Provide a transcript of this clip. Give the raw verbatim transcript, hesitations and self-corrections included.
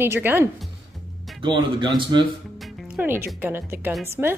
Need your gun. Going to the gunsmith. You don't need your gun at the gunsmith.